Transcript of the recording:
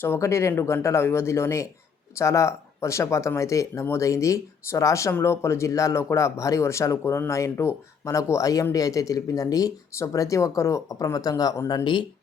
So 1-2 గంటల వ్యవధిలోనే చాలా వర్షపాతం అయితే నమోదైంది. సో రాష్ట్రంలో పలు జిల్లాల్లో కూడా భారీ వర్షాలు కురనున్నాయంటూ మనకు ఐఎండీ అయితే తెలిపిందండి. సో ప్రతి ఒక్కరూ అప్రమత్తంగా ఉండండి.